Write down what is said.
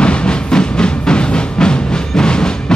(no speech)